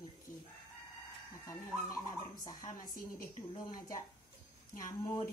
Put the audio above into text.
Niki. Makanya mémék nah berusaha masih ngidih tulung ngajak nyama.